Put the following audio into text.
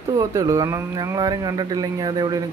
പോകത്തേ ഉള്ളൂ. കാരണം ഞങ്ങളാരും കണ്ടിട്ടില്ലെങ്കിൽ അത് എവിടെയെങ്കിലും.